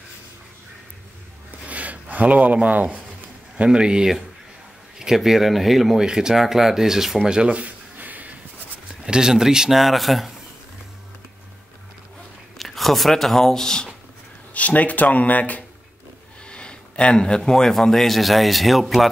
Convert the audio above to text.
Hallo allemaal, Henry hier. Ik heb weer een hele mooie gitaar klaar. Deze is voor mijzelf. Het is een driesnarige, gefrette hals, snake tongue neck. En het mooie van deze is, hij is heel plat.